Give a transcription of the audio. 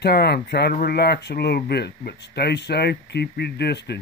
Time, try to relax a little bit, but stay safe, keep your distance.